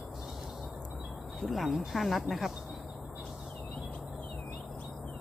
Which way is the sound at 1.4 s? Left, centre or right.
Centre.